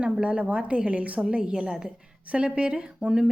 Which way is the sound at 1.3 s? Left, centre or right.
Right.